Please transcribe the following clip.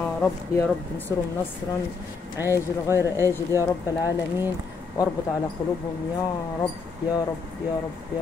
رب يا رب انصرهم نصرا عاجل غير آجل يا رب العالمين، واربط على قلوبهم يا رب يا رب يا رب يا.